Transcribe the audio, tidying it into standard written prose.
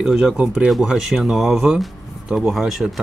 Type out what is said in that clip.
Eu já comprei a borrachinha nova, então a borracha tá